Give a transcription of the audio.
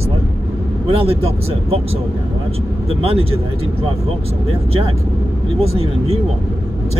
When I lived opposite a Vauxhall garage, the manager there didn't drive a Vauxhall, they had a Jag, and it wasn't even a new one.